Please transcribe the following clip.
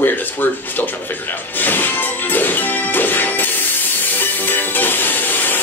Weirdest. We're still trying to figure it out.